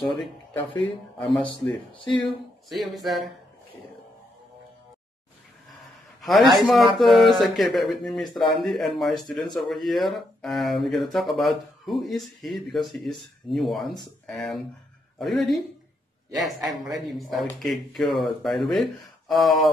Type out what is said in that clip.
Sorry, Kafi, I must leave. See you. See you, Mister. Okay. Hi, Hi, Smarters. Smarters. Okay, back with me, Mr. Andy, and my students over here. And we're gonna talk about who is he because he is new ones. And are you ready? Yes, I'm ready, Mister. Okay, good. By the way,